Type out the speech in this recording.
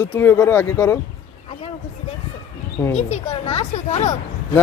তুমিও করো, আগে করো। আগে আমি খুশি দেখছি। কিছুই করো না, আসো ধরো। না।